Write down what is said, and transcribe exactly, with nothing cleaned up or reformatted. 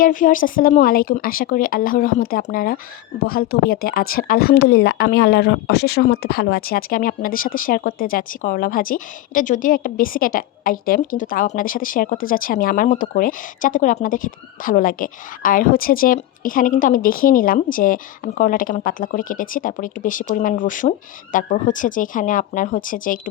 Dear viewers, আসসালামু আলাইকুম। আশা করি আল্লাহর রহমতে আপনারা বহাল তবিয়তে আছেন। আলহামদুলিল্লাহ, আমি আল্লাহর অশেষ রহমতে ভালো আছি। আজকে আমি আপনাদের সাথে শেয়ার করতে যাচ্ছি করলা ভাজি। এটা যদিও একটা বেসিক একটা আইটেম, কিন্তু তাও আপনাদের সাথে শেয়ার করতে যাচ্ছি আমি আমার মতো করে, যাতে করে আপনাদের খেতে ভালো লাগে। আর হচ্ছে যে এখানে কিন্তু আমি দেখিয়ে নিলাম যে আমি করলাটা কেমন পাতলা করে কেটেছি, তারপর একটু বেশি পরিমাণ রসুন, তারপর হচ্ছে যে এখানে আপনার হচ্ছে যে একটু।